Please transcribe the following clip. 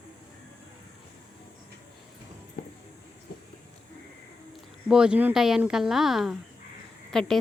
భోజనం టయానికల్లా.